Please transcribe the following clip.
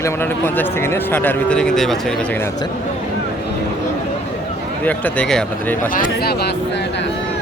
মোটামুটি 50 থেকে নিয়ে 60-এর ভিতরে কিন্তু এই বাচ্চাটি বেচা কিনা হচ্ছে। দুই একটা দেখে আপনাদের এই পাশে।